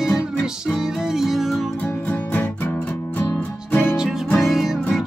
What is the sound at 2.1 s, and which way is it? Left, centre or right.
Music, left.